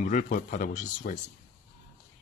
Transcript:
받아보실 수가 있습니다.